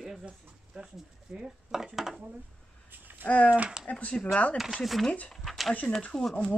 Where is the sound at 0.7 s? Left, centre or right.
Right.